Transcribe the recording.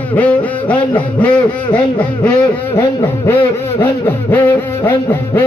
Allah Allah Allah Allah Allah.